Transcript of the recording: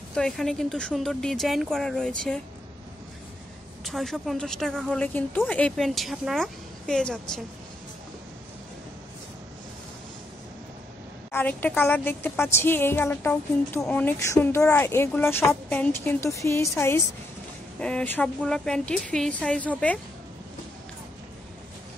তো এখানে কিন্তু সুন্দর ডিজাইন করা রয়েছে। 650 টাকা হলে কিন্তু এই প্যান্টটি আপনারা পেয়ে যাচ্ছেন। আরেকটা কালার দেখতে পাচ্ছি, এই কালারটাও কিন্তু অনেক সুন্দর। আর এগুলো সব প্যান্ট কিন্তু ফ্রি সাইজ, সবগুলো প্যান্টই ফ্রি সাইজ হবে।